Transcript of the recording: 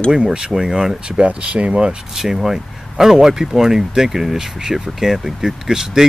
Way more swing on it. It's about the same height. I don't know why people aren't even thinking of this for shit for camping. Because they